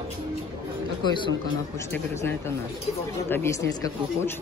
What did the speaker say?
Какую сумку она хочет? Я говорю, знает она. Это объяснять, какую хочет.